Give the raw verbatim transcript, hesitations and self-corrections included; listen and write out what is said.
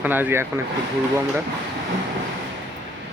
এখন আজকে এখন একটু ঘুরবো আমরা।